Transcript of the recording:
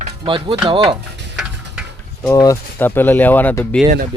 મજબૂત નવો. તો તપેલા લેવાના તો બે ને બે.